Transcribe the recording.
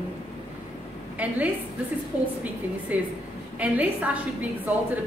Unless, this is Paul speaking, he says, unless I should be exalted.